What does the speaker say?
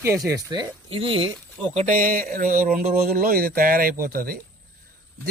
వేసేస్తే ఇది 1-2 రోజుల్లో ఇది తయారైపోతుంది.